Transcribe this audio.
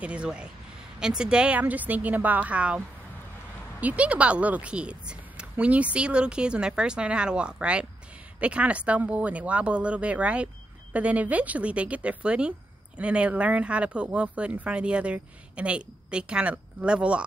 In His Way. And today I'm just thinking about how you think about little kids. When you see little kids when they're first learning how to walk, right? They kind of stumble and they wobble a little bit, right? But then eventually they get their footing and then they learn how to put one foot in front of the other and they kind of level off.